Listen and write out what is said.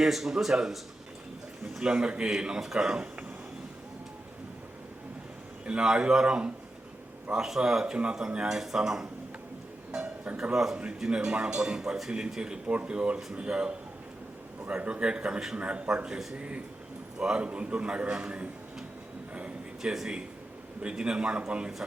చేసుకుంటూ సెలవు తీసుకుంటాం. మిత్రులందరికీ నమస్కారం. నిన్న ఆదివారం రాష్ట్ర అత్యున్నత న్యాయస్థానం శంకర్దాస్ బ్రిడ్జి నిర్మాణ పనులను పరిశీలించి రిపోర్ట్ ఇవ్వవలసిందిగా ఒక అడ్వకేట్ కమిషన్ ఏర్పాటు చేసి వారు గుంటూరు నగరాన్ని ఇచ్చేసి బ్రిడ్జి నిర్మాణ పనులని.